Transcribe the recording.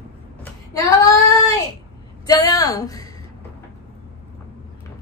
やばーい、じゃじゃん。